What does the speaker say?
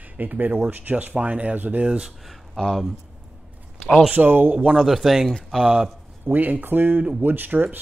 Incubator works just fine as it is. Also, one other thing, we include wood strips.